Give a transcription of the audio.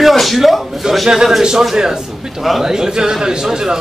רש"י לא? לפי הראשון זה יעשו. מה? לפי הראשון של.